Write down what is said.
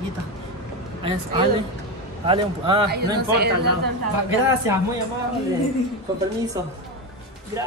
Es Ale. Ale, no importa. No. Gracias, muy amable. Con permiso.